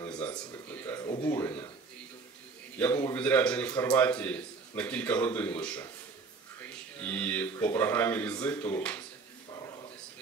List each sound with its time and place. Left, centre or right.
0.3 s a man's voice: centre
2.8 s a man's voice: centre
9.5 s a sound: centre